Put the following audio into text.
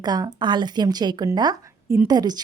ఇంకా ఆలస్యం చేయకుండా ఇంత రుచి.